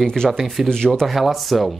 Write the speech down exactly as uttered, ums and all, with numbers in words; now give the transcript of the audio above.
Que já tem filhos de outra relação.